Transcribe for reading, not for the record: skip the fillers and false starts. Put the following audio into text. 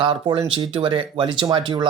tarpaulin sheet വരെ വലിച്ചുമാറ്റിയുള്ള